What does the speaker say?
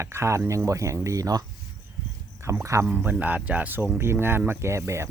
คานยังบ่แห้งดีเนาะ ค่ำๆ เพิ่นอาจจะส่งทีมงานมาแกะแบบ